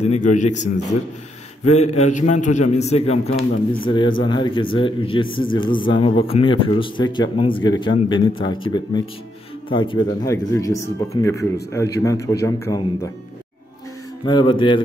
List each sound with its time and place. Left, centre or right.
0.0 s speech: left; by 13.1 s centre
14.2 s speech: centre